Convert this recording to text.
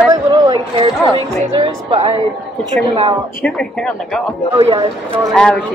I have like little like hair trimming scissors, but I took them out. Trim your hair on the go. Oh yeah, I have a